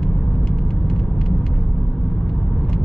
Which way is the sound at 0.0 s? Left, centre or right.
Centre.